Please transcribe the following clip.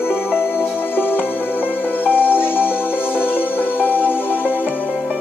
(no speech)